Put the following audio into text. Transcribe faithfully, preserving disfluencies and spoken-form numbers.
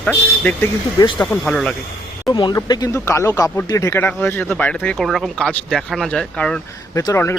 দেখতে কিন্তু বেশ তখন ভালো লাগে। তো মণ্ডপটা কিন্তু কালো কাপড় দিয়ে ঢেকে রাখা হয়েছে, যাতে বাইরে থেকে কোনো রকম কাজ দেখা না যায়, কারণ ভেতরে অনেক।